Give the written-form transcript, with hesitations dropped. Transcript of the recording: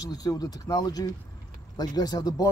With the technology, like you guys have the bar.